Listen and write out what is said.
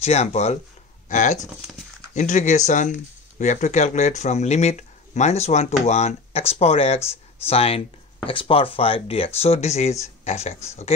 Example as integration we have to calculate from limit -1 to 1 x power x sine x power 5 dx. So this is fx. Okay.